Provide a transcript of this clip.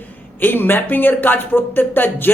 এই ম্যাপিংয়ের কাজ প্রত্যেকটা।